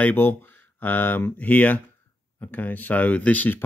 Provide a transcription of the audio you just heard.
Cable here. Okay, so this is